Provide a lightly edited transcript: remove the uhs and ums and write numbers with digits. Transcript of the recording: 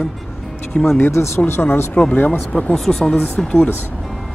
De que maneira solucionar os problemas para a construção das estruturas.